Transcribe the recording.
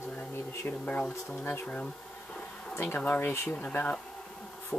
I need to shoot a barrel that's still in this room. I think I've already shooting about